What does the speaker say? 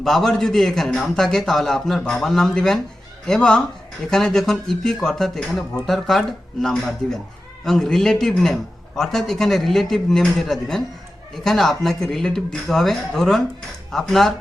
বাবার যদি এখানে নাম থাকে তাহলে আপনার বাবার নাম দিবেন এবং এখানে দেখুন ইপিক অর্থাৎ এখানে voter card number দিবেন এবং রিলেটিভ নেম অর্থাৎ এখানে রিলেটিভ নেম যেটা দিবেন, এখানে আপনাকে রিলেটিভ দিতে হবে। ধরুন আপনার